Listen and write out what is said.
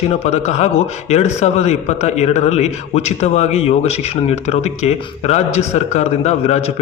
ಪದಕ ಹಾಗೂ 2022ರಲ್ಲಿ ಉಚಿತವಾಗಿ ಯೋಗ ಶಿಕ್ಷಣ ನೀಡ್ತಿರೋದಕ್ಕೆ ರಾಜ್ಯ ಸರ್ಕಾರದಿಂದ ವಿರಾಜಪೇಟೆ.